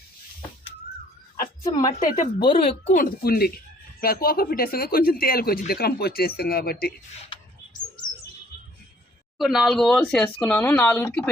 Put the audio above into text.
అచ్చం మట్టి అయితే బరువు ఎక్కువ ఉంటుంది కుండి. ఇప్పుడు కోకో పెట్టేస్తాం, కొంచెం తేలిక వచ్చింది కంపోస్ట్ చేస్తాం కాబట్టి. 4 హోల్స్ వేసుకున్నాను, 4కి.